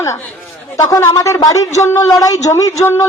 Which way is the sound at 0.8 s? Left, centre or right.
Left.